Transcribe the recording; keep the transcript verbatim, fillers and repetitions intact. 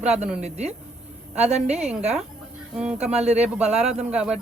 ప్రార్థన ఉండిద్ది అదండి. ఇంకా ఇంకా మళ్ళీ రేపు బలారాధన కాబట్టి.